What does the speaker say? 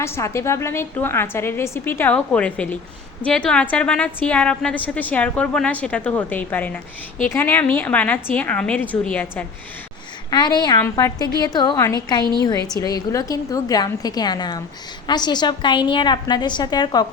আর সাথে ভাবলাম একটু আচারের রেসিপিটাও করে ফেলি। যেহেতু আচার বানাচ্ছি আর আপনাদের সাথে শেয়ার করব না সেটা তো হতেই পারে না। এখানে আমি বানাচ্ছি আমের ঝুরি আচার। আর এই আম পাড়তে গিয়ে তো অনেক কাহিনী হয়েছিল, এগুলো কিন্তু গ্রাম থেকে আনা আম। আর সেসব কাহিনী আর আপনাদের সাথে আর কখন।